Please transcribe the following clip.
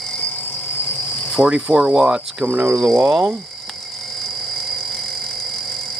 44 watts coming out of the wall.